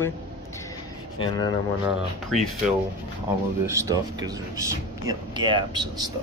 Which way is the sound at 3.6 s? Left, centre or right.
Centre.